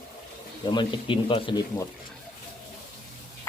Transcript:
เดี๋ยวมันจะกินปลาสลิดหมด